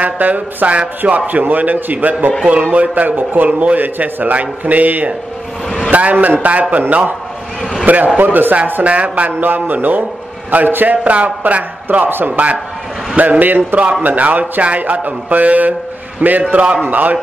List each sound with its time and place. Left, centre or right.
0.0 s a man's voice: right
5.9 s a sound: right
6.4 s a man's voice: right
8.8 s speech: right
9.4 s a man's voice: right